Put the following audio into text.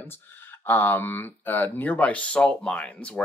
Nearby salt mines where